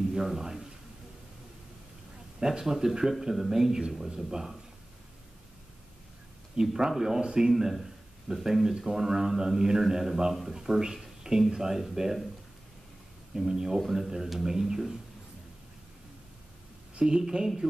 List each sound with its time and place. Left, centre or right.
0.1 s speech: centre
2.4 s speech: centre
6.5 s speech: centre
7.7 s speech: centre
13.3 s speech: centre
13.7 s speech: centre
17.0 s speech: centre